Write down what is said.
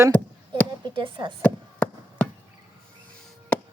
এটা পিঠের ছাঁচ।